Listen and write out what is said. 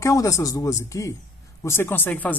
Qualquer uma dessas duas aqui, você consegue fazer.